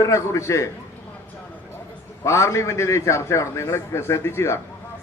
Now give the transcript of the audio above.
കുറിച്ച് പാർലമെന്റിലെ ചർച്ച നടന്നു, നിങ്ങൾ ശ്രദ്ധിച്ചു കാണും.